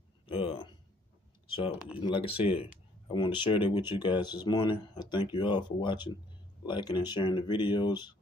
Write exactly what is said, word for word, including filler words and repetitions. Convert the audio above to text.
Uh, so, like I said, I want to share that with you guys this morning. I thank you all for watching, liking, and sharing the videos.